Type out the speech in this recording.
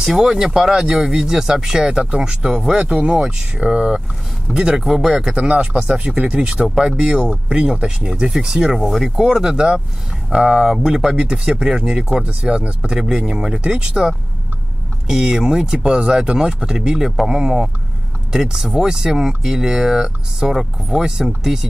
Сегодня по радио везде сообщают о том, что в эту ночь Гидроквебек, это наш поставщик электричества, побил, принял, точнее, зафиксировал рекорды, да. Были побиты все прежние рекорды, связанные с потреблением электричества. И мы, типа, за эту ночь потребили, по-моему, 38 или 48 тысяч.